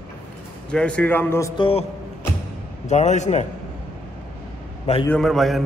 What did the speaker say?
जय श्री राम दोस्तों, जाना इसने भाई, मेरे भाई।